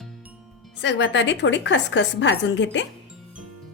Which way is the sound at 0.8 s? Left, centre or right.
Left.